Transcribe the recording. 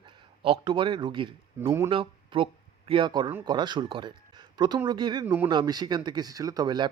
অক্টোবরে রোগীর নমুনা প্রক্রিয়াকরণ করা শুরু করে। প্রথম রোগীর নমুনা মিশিগান থেকে এসেছিল, তবে ল্যাব।